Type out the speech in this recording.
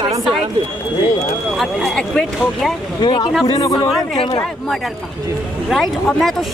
Equity हो गया है, लेकिन अब सवाल रह गया है मर्डर का, राइट। और मैं तो।